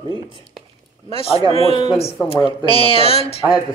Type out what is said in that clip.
Meat. Mushrooms. I got more spinach somewhere up there. And I had to.